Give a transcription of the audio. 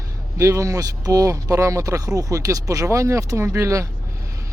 Дивимось по параметрах руху, яке споживання автомобіля.